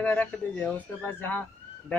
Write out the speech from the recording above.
रख दीजिए, उसके बाद जहाँ।